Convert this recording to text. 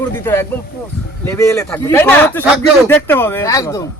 দিতে হবে, একদম পুরো লেভেলে থাকবে, তাই না? সবকিছু দেখতে পাবে। একদম।